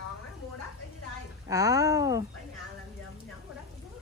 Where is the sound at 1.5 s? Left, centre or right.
Centre.